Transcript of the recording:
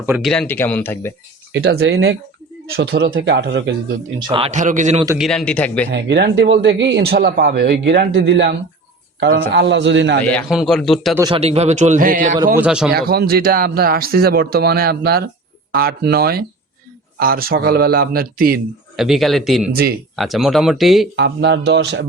তারপর গ্যারান্টি কেমন থাকবে? এটা যেই নেক 17 থেকে 18 কেজি দুধ ইনশাল্লাহ। 18 কেজির মতো গ্যারান্টি থাকবে। হ্যাঁ, গ্যারান্টি বলতে কি ইনশাল্লাহ পাবে, ওই গ্যারান্টি দিলাম, কারণ আল্লাহ যদি না দেয়। এখনকার দুধটা তো সঠিকভাবে চল দেখলে পরে বোঝা সম্ভব। এখন যেটা আপনার আসতেছে বর্তমানে আপনার 8-9, আর সকালবেলা আপনার 3, বিকালে 3। জি। আচ্ছা, মোটামুটি আপনার 10।